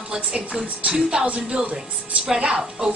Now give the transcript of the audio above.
Complex includes 2,000 buildings spread out over.